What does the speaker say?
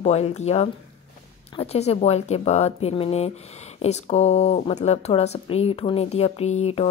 Boil किया। अच्छे से बॉईल के बाद फिर मैंने इसको मतलब थोड़ा सा प्री हीट होने दिया। Pre heat.